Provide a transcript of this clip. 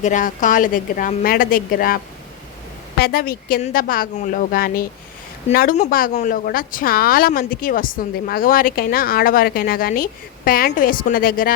కాలు దగ్గర, మెడ దగ్గర, పెదవి కింద భాగంలో కానీ నడుము భాగంలో కూడా చాలామందికి వస్తుంది. మగవారికైనా ఆడవారికైనా కానీ ప్యాంటు వేసుకున్న దగ్గర.